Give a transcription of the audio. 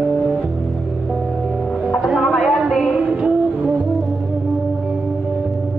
Atas nama Kak Yanti.